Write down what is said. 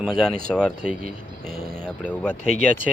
મજાની સવાર થઈ ગઈ એ આપણે ઊભા થઈ ગયા છે.